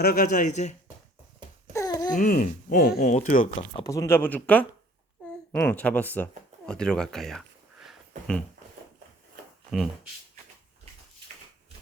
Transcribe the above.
가자 이제. 응, 어떻게 할까? 아빠 손 잡아줄까? 응, 잡았어. 어디로 갈까요? 응, 응.